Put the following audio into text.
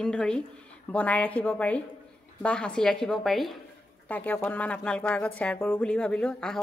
ধৰি বনাই ৰাখিব পাৰি বা সাঁচি ৰাখিব পাৰি, তাকে অকণমান আপোনালোকৰ আগত শ্বেয়াৰ কৰোঁ বুলি ভাবিলোঁ। আহক।